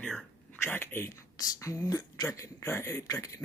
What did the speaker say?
Here, track 8, track 8, track 8, track 8.